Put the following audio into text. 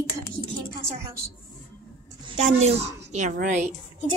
He came past our house. Dad knew. Yeah, right. He did.